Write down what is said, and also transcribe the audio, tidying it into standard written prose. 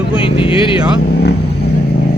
இருக்கும் இந்த ஏரியா.